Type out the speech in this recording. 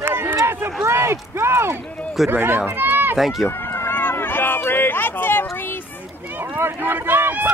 That's a break! Go! Good right now. Thank you. Good job, Reese. That's it, Reese. All right, do it again.